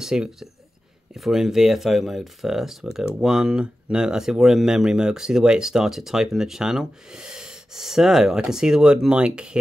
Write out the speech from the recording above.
See if we're in VFO mode first. We'll go one. No, I think we're in memory mode. See the way it started typing the channel. So I can see the word mic here.